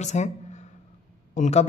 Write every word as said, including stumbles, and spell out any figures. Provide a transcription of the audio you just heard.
हैं उनका।